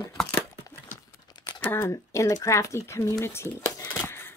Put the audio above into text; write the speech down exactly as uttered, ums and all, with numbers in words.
um, in the crafty community.